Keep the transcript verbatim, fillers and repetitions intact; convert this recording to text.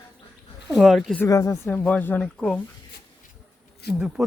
আবার কিছু গাছ আছে বয়স অনেক কম, কিন্তু।